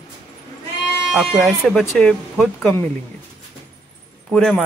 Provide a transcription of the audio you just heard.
आपको ऐसे बच्चे बहुत कम मिलेंगे पूरे।